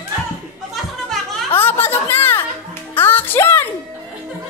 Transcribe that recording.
Papasok na ba ako? Oh, pasok na! Action!